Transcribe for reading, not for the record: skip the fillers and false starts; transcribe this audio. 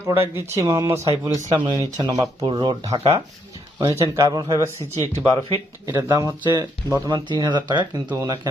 Product দিচ্ছি মোহাম্মদ সাইফুল ইসলাম, উনি নিচ্ছেন নবাবপুর রোড, ঢাকা। উনি নিচ্ছেন কার্বন ফাইবার সিচি একটি 12 ফিট। এটার দাম হচ্ছে বর্তমান 3000 টাকা, কিন্তু ওনাকে